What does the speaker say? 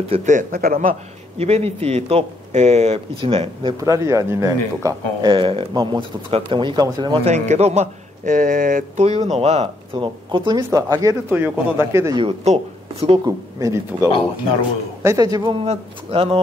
てて、だからまあイベニティと、1年でプラリア2年とか、まあ、もうちょっと使ってもいいかもしれませんけど、まあというのはその骨密度を上げるということだけでいうとすごくメリットが大きいです。大体自分が